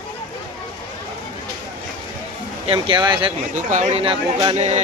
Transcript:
એમ કહેવાય છે કે મધુપાવડીના ગોગાને.